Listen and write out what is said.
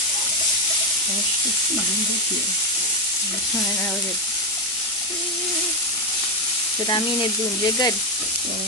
Fresh, it's smelling good here. It's smelling real good. So that mean it burned you good.